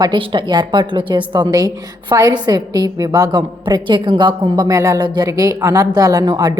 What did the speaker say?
పటిష్ట ఏర్పాట్లు చేస్తోంది ఫైర్ సేఫ్టీ విభాగం. ప్రత్యేకంగా కుంభమేళాలో జరిగే అనర్థాలను అడ్డు.